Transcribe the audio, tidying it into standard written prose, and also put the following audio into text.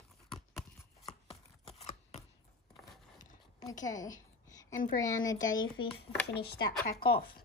Okay, and Brianna Davey finished that pack off.